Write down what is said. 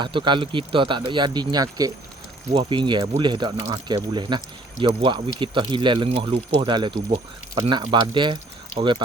Tu kalu kito tak dok jadi nyakik buoh pingge, buleh dok nok make? Buleh nah. Dio buak wi kito hile lengoh lupuh dale tubuh. Penak bade, ore.